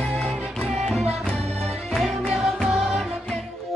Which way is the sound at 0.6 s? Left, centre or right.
Centre.